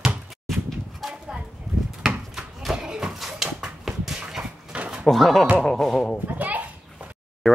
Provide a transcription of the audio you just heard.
Oh, I forgot. Whoa. Okay.